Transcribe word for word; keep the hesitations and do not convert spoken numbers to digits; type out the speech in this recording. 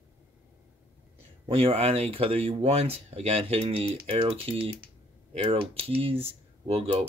When you're on a color you want, again, hitting the arrow key, arrow keys will go